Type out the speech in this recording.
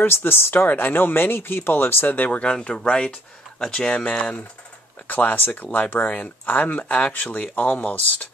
Here's the start. I know many people have said they were going to write a JamMan Classic Librarian. I'm actually almost